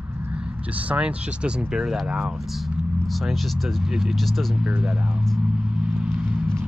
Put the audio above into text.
Just science just doesn't bear that out. Science just does, it just doesn't bear that out.